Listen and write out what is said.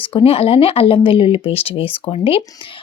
అలానే అల్లం వెల్లుల్లి పేస్ట్ వేసుకోండి.